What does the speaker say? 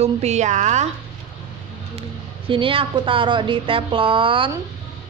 Lumpia. Sini aku taruh di teflon.